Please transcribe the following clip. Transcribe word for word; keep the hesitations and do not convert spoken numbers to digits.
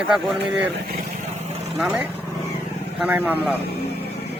নেতা কর্মীদের নামে থানায় মামলা হয়।